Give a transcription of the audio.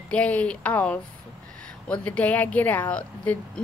Day off, well, the day I get out, the